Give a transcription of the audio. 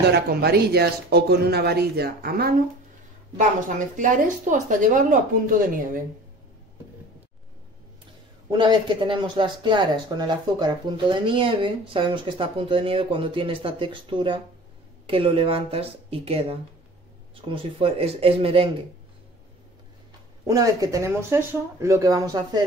Con varillas o con una varilla a mano, vamos a mezclar esto hasta llevarlo a punto de nieve. Una vez que tenemos las claras con el azúcar a punto de nieve, sabemos que está a punto de nieve cuando tiene esta textura que lo levantas y queda. Es como si fuera, es merengue. Una vez que tenemos eso, lo que vamos a hacer